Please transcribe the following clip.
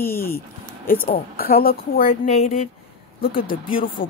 It's all color coordinated. Look at the beautiful